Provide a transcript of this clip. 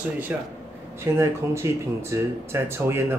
试一下，现在空气品质在抽烟的。